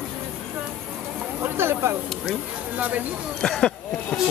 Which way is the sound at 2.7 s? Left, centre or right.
Right.